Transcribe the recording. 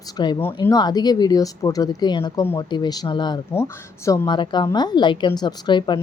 சப்ஸ்கிரைபும் இன்னும் அதிக வீடியோஸ் போடுறதுக்கு எனக்கும் மோட்டிவேஷ்னலாக இருக்கும். ஸோ மறக்காமல் like and subscribe பண்ணி.